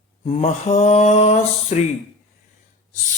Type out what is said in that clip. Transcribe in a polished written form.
Mahasri.